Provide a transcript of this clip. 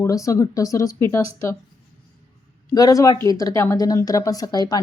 थोडंसं घट्टसरच पीठ असतं. गरज वाटली तर त्यामध्ये नंतर आपण सकाळी पाणी.